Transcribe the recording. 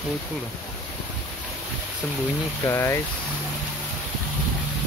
Oh, itu loh. Sembunyi guys.